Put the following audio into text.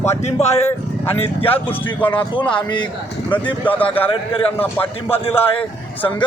पाठिंबा आहे आणि त्या दृष्टिकोनातून आम्ही प्रदीप दादा गारटकर यांना पाठिंबा दिला आहे. संघ.